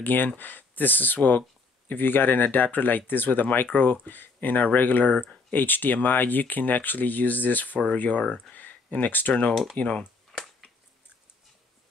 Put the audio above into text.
Again, this is, well, if you got an adapter like this with a micro and a regular HDMI, you can actually use this for your an external, you know,